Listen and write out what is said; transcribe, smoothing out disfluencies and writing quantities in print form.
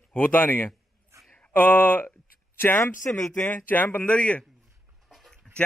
होता नहीं है। चैम्प से मिलते हैं, चैम्प अंदर ही है।